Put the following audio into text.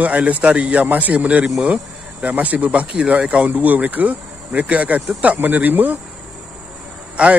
i-Lestari yang masih menerima dan masih berbaki dalam akaun 2 mereka, mereka akan tetap menerima I.